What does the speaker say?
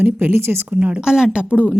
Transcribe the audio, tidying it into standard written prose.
పెళ్లి చేసుకున్నాడు. అలాంటప్పుడు.